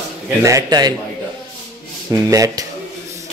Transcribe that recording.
Matte tile, matte.